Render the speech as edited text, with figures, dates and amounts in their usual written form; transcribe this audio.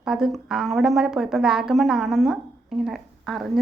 അപ്പം അത് അവിടം വരെ പോയപ്പോൾ വാഗമൺ ആണെന്ന് ഇങ്ങനെ അറിഞ്ഞു.